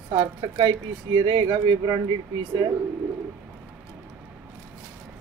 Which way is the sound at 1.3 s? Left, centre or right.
Right.